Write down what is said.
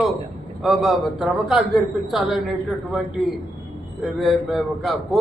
త్రవ్వకాలు జరిపించాలనేటటువంటి.